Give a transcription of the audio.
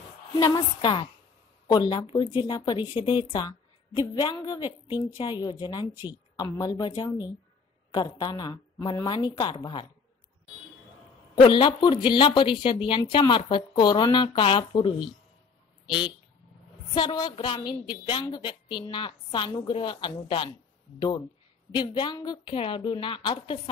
नमस्कार. कोल्हापूर जिल्हा परिषदेचा दिव्यांग व्यक्तींच्या योजनांची अंमलबजावणी करताना मनमानी कारभार. कोल्हापूर जिल्हा परिषद यांच्यामार्फत कोरोना काळापूर्वी 1. सर्व ग्रामीण दिव्यांग व्यक्तींना सानुग्रह अनुदान. 2. दिव्यांग खेळाडूंना.